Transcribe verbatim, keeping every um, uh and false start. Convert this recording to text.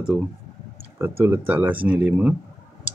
Lepas tu letaklah sini lima.